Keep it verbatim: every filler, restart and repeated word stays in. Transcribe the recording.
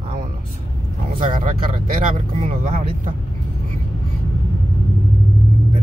Vámonos. Vamos a agarrar carretera a ver cómo nos va ahorita. Pero